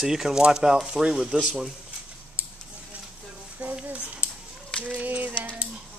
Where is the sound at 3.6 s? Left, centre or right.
Right.